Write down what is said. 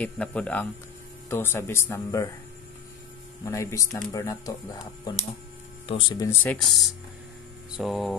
Hit na pod ang 2 sa best number. Munay best number na to gahapon, no, 276. So